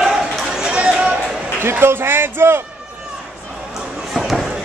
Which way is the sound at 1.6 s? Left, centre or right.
Right.